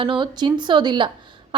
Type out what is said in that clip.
ನಾನು ಚಿಂತಿಸೋದಿಲ್ಲ.